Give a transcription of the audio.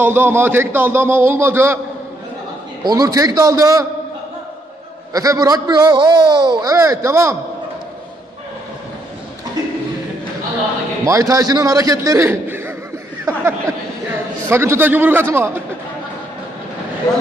Daldı ama tek daldı ama olmadı. Onur tek daldı. Efe bırakmıyor. Oo, evet devam. Muay Thai'cinin hareketleri. Sakın çocuğa yumruk atma.